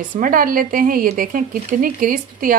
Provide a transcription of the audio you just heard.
इसमें डाल लेते हैं। ये देखें कितनी क्रिस्प तैयार।